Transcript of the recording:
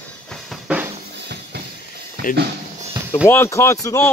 And the Ron Consonant